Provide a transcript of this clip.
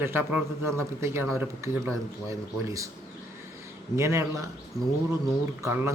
രക്ഷാപ്രവർത്തനത്തിൽ വന്നപ്പോഴത്തേക്കാണ് അവരെ പൊക്കിക്കൊണ്ട് പോയത് പോലീസ്. ഇങ്ങനെയുള്ള നൂറ് നൂറ്.